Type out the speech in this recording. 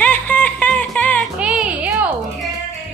Hey, yo!